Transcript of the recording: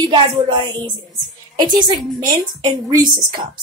You guys what it is. It tastes like mint and Reese's Cups.